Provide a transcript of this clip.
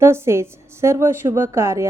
तसेच सर्व शुभ कार्य.